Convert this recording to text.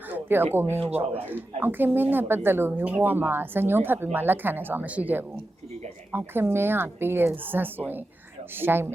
ပြီးတော့အကိုမင်းဦးပေါ့။အောင်ခင်မင်းနဲ့ပတ်သက်လို့မျိုးဘဝမှာဇညွန်းဖတ်ပြီးမှလက်ခံတယ်ဆိုတာမရှိခဲ့ဘူး။အောင်ခင်မင်းကပေးတဲ့ဇာတ်ဆိုရင်ရိုက်မယ်။